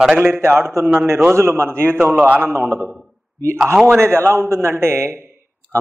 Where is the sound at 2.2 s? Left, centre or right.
Right.